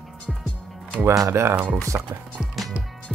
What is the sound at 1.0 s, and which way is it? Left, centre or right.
Speech, right.